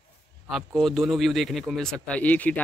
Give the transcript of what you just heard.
आपको दोनों व्यू देखने को मिल सकता है एक ही टाइम।